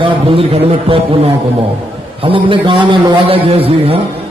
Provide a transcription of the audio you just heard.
बुंदेलखंड में टॉप को नाम कमाओ। हम अपने गांव में लोहा जय सिंह हैं।